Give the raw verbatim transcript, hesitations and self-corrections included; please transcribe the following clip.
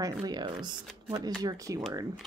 All right, Leos, what is your keyword?